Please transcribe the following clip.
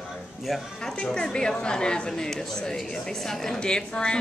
Yeah. I think that'd be a fun avenue to see. It'd be something different.